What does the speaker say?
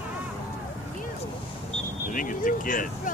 I think it's the kid.